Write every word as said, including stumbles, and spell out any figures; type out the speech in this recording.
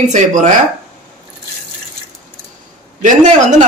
செய்ய போகிறேன். வெந்தயம் வந்து